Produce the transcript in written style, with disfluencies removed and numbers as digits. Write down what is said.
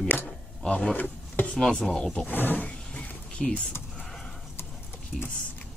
あ、ごめん。すまんすまん、音。キース。キース。